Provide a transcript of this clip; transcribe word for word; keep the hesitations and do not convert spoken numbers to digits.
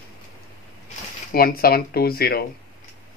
One seven two zero.